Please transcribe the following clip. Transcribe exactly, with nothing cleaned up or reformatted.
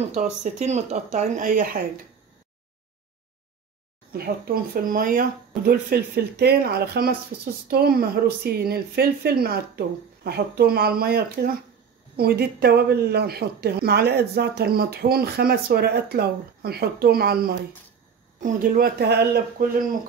متوسطين متقطعين اي حاجة، نحطهم في المية. ودول فلفلتين على خمس فصوص توم مهروسين، الفلفل مع التوم هحطهم على المية كده. ودي التوابل اللي هنحطها، معلقه زعتر مطحون، خمس ورقات لورا، هنحطهم على المية. ودلوقتي هقلب كل المكونات.